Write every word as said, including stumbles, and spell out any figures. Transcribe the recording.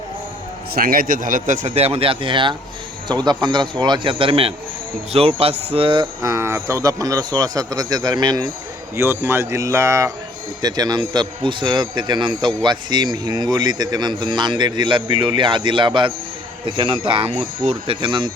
सांगायचं झालं तर सध्यामध्ये आता ह्या चौदा, पंधरा, सोळाच्या दरम्यान जवळपास चौदा, पंधरा, सोळा, सतराच्या दरम्यान यवतमाळ जिल्हा, त्याच्यानंतर पुसद, त्याच्यानंतर वाशिम, हिंगोली, त्याच्यानंतर नांदेड जिल्हा, बिलोली, आदिलाबाद, त्याच्यानंतर अहमदपूर, त्याच्यानंतर.